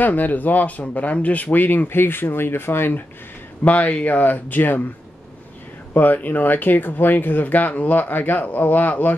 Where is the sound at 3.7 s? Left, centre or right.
Left.